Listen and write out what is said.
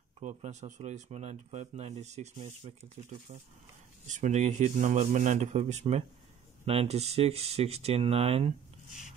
तो फ्रेंड्स आप इसमें 95 96 में इसमें खेल सकते हो। इसमें देखिए हिट नंबर में 95, इसमें 96 69।